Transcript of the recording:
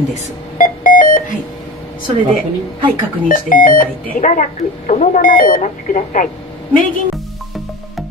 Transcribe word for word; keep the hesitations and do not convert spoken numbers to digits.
です。はい。それで、はい、確認していただいて。しばらくそのままでお待ちください。名義。